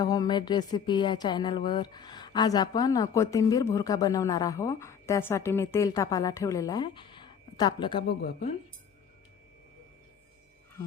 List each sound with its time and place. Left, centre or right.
0.0 s speech: centre